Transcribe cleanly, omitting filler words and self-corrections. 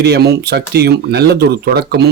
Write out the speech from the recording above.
தைரியமும் சக்தியும் நல்லதொரு தொடக்கமும்.